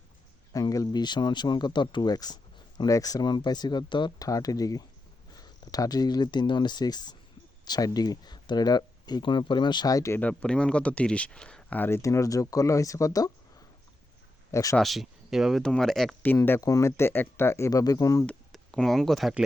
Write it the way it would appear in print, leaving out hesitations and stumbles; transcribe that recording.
Angle B সমান সমান কত? 2x। আমরা এক্সের মান পাইছি কত? 30 ডিগ্রি। তো 30 ডিগ্রি 3 মানে 6, 60 ডিগ্রি। তো এটা এই কোণের পরিমাণ 60, এটার পরিমাণ কত? 30। আর এই তিনের যোগ করলে হয়েছে কত? 180। এভাবে তোমার এক তিনটা কোণেতে একটা এভাবে কোনো অঙ্ক থাকলে।